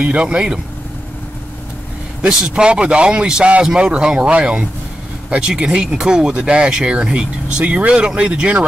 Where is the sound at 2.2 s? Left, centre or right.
Centre.